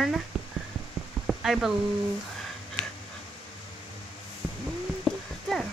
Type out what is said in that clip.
I believe. There.